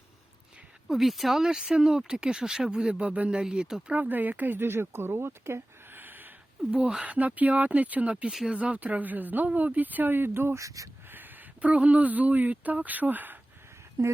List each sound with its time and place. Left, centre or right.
0.9 s speech: centre; by 3.4 s right
3.4 s speech: centre
3.9 s speech: right
6.0 s a sound: right
6.7 s speech: centre
7.0 s speech: right
11.6 s speech: right
14.0 s speech: right